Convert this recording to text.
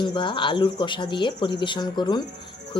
বা আলুর কষা দিয়ে পরিবেশন করুন।